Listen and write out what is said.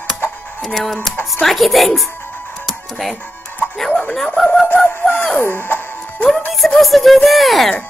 And now I'm spiky things! Okay. Now what, whoa, whoa, whoa, whoa! What were we supposed to do there?